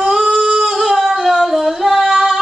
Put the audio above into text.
La, la, la.